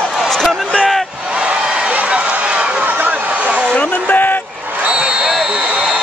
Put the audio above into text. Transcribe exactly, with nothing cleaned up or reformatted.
It's coming back. Coming back.